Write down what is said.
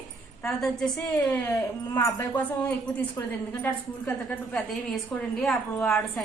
తర్వాత వచ్చేసి మా అబ్బాయి కోసం ఎక్కువ తీసుకోలేదు, ఎందుకంటే ఆడు స్కూల్కి వెళ్తాడు, పెద్ద ఏమి వేసుకోడండి. అప్పుడు ఆడు.